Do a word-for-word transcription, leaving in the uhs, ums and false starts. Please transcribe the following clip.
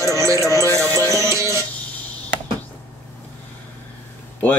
Eres mi remera, mami.